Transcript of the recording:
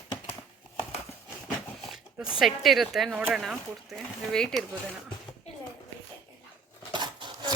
ಇದು ಸೆಟ್ ಇರುತ್ತೆ, ನೋಡೋಣ. ಪೂರ್ತಿ ವೆಯ್ಟ್ ಇರ್ಬೋದೇನೋ. ಇಲ್ಲ, ಇಲ್ಲ.